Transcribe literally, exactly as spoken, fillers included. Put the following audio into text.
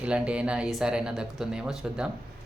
ఇలాంటి అయినా ఈసారైనా దక్కుతుందేమో చూద్దాం.